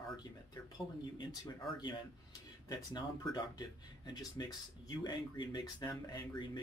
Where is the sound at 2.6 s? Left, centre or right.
Centre.